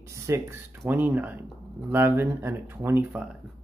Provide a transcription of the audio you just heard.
6, 29, 11, and a 25.